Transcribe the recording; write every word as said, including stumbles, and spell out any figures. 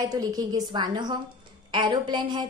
तो लिखेंगे स्वानः। एरोप्लेन है।